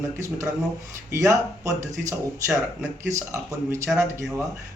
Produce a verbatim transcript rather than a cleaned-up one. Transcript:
नक्कीच मित्रांनो, या पद्धतीचा उपचार नक्कीच आपण विचारात घ्यावा.